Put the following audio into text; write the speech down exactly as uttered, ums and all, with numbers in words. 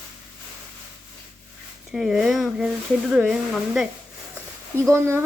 제 여행, 그래서 제주도 여행 갔는데 이거는.